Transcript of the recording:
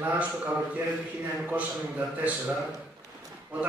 Το καλοκαίρι του 1994, όταν